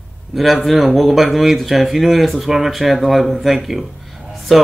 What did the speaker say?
Good afternoon. Welcome back to my YouTube channel. If you're new here, subscribe to my channel and like button. Thank you. So,